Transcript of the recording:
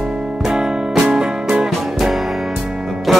(no speech)